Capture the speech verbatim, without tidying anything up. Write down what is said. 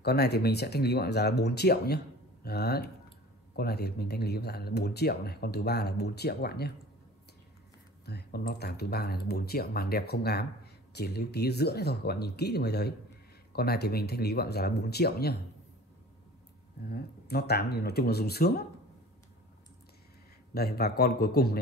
Con này thì mình sẽ thanh lý bạn giá là bốn triệu nhé. Đấy. Con này thì mình thanh lý giá là bốn triệu này, con thứ ba là bốn triệu các bạn nhé. Đây, con Note tám thứ ba này là bốn triệu, màn đẹp không ám, chỉ lưu tí giữa này thôi, các bạn nhìn kỹ thì mới thấy. Con này thì mình thanh lý bạn giá là bốn triệu nhá. Đấy. Note tám thì nói chung là dùng sướng lắm. Đây, và con cuối cùng này.